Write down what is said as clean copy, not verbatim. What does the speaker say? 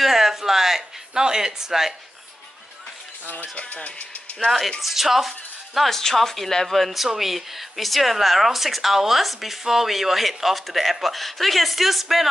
Have like, now it's like, oh, it's what time? Now it's 12. Now it's 12:11. So we still have like around 6 hours before we will head off to the airport. So we can still spend.